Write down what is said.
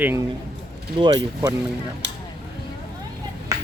องด้วยอยู่คนหนึ่งครับ